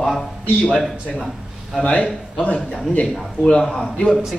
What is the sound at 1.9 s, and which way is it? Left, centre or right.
Speech, left.